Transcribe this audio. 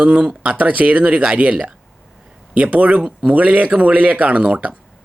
അതൊന്നും അത്ര ചേരുന്നൊരു കാര്യമല്ല. എപ്പോഴും മുകളിലേക്ക് മുകളിലേക്കാണ് നോട്ടം.